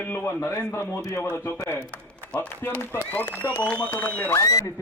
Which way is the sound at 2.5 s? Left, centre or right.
Left.